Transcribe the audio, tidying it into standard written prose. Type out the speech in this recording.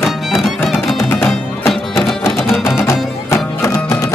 (no speech)